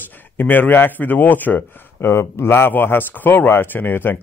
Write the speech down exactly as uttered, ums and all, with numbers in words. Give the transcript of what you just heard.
It may react with the water. Uh, lava has chloride in it, and